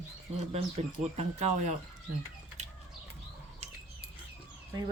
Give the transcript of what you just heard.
มันเป็นกูตั้งเก้าแล้ว